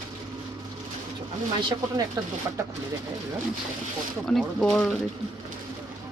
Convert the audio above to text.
আমি মাইশা কটন একটা দোপাট্টা খুলে দেখাই। কত অনেক বড় দেখুন।